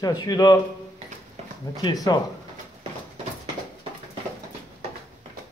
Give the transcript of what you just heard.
下去了，我们介绍。